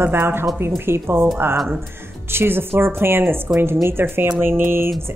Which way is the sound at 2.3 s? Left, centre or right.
Right.